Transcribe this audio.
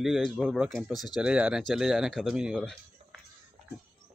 Guys बहुत बड़ा campus है, चले जा रहे हैं चले जा रहे हैं, ख़त्म ही नहीं हो रहा है।